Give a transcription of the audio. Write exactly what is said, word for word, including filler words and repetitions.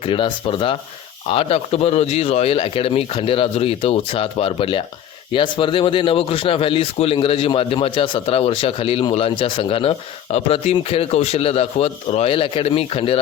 क्रीडा स्पर्धा आठ ऑक्टोबर रोजी रॉयल अकॅडमी खंडेराजुरी इथं उत्साहात पार पडल्या. या स्पर्धेमध्ये नवकृष्णा व्हॅली स्कूल इंग्रजी माध्यमाच्या सतरा वर्षाखालील मुलांच्या संघानं अप्रतिम खेळ कौशल्य दाखवत रॉयल अकॅडमी खंडेरा.